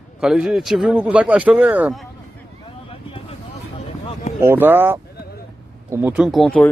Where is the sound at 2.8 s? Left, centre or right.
Left.